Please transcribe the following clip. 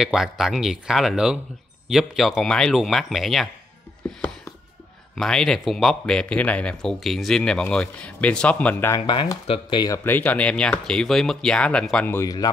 Cái quạt tản nhiệt khá là lớn, giúp cho con máy luôn mát mẻ nha. Máy này full box đẹp như thế này nè, phụ kiện zin này mọi người. Bên shop mình đang bán cực kỳ hợp lý cho anh em nha, chỉ với mức giá lên quanh 15.